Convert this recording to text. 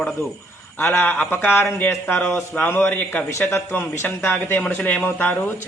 అలా అపకారం చేస్తారో స్వామివారి యొక్క విషతత్వం, విషం తాగితే మనుషులు ఏమవుతారు?